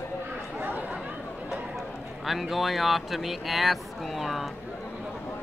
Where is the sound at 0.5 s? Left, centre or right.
Right.